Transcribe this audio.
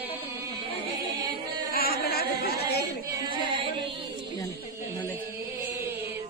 भले।